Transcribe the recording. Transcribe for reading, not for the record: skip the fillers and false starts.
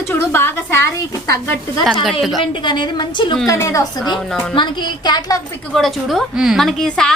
చూడు, బాగా శారీకి తగ్గట్టుగా చాలా ఎలిగెంట్ గా అనేది మంచి లుక్ అనేది వస్తుంది. మనకి క్యాట్లాగ్ పిక్ కూడా చూడు, మనకి.